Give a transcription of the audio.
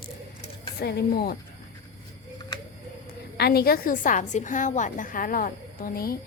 ใส่รีโมท อันนี้ก็คือ 35 วัตต์นะคะ หลอดตัวนี้